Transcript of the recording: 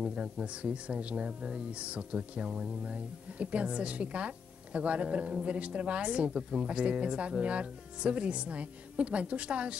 Imigrante na Suíça, em Genebra, e só estou aqui há um ano e meio. E pensas ficar agora para promover este trabalho? Sim, para promover. Vais ter que pensar melhor sobre isso, não é? Muito bem, tu estás.